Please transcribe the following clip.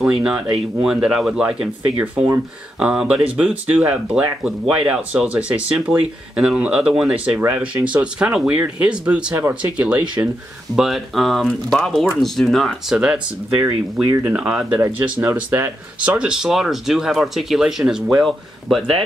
Not a one that I would like in figure form. But his boots do have black with white outsoles. They say simply, and then on the other one they say ravishing. So it's kind of weird. His boots have articulation, but Bob Orton's do not. So that's very weird and odd that I just noticed that. Sergeant Slaughter's do have articulation as well, but that